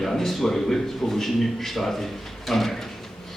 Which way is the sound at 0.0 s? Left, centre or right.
Centre.